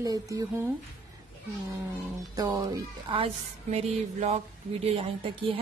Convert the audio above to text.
लेती हूँ। तो आज मेरी व्लॉग वीडियो यहीं तक ही है।